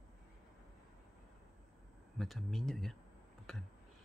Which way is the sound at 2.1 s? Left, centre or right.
Centre.